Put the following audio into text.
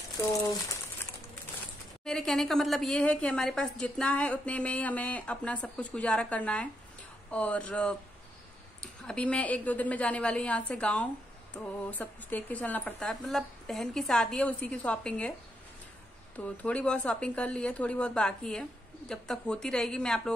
तो मेरे कहने का मतलब ये है कि हमारे पास जितना है उतने में ही हमें अपना सब कुछ गुजारा करना है। और अभी मैं 1-2 दिन में जाने वाली हूँ यहाँ से गांव, तो सब कुछ देख के चलना पड़ता है। मतलब बहन की शादी है, उसी की शॉपिंग है, तो थोड़ी बहुत शॉपिंग कर ली है, थोड़ी बहुत बाकी है। जब तक होती रहेगी मैं आप लोगों।